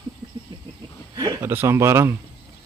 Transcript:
Ada sambaran.